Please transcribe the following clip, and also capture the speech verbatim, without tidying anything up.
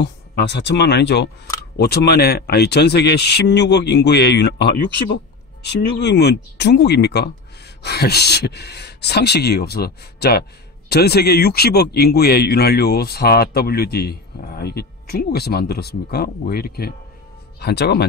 아, 사천만 아니죠. 오천만에, 아니, 전세계 십육억 인구의 윤, 아, 육십억? 십육억이면 중국입니까? 아이씨, 상식이 없어서. 자, 전세계 육십억 인구의 윤활유 사 더블유디. 아, 이게 중국에서 만들었습니까? 왜 이렇게 한자가 많?